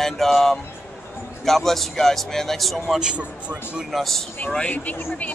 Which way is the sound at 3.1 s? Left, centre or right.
Right.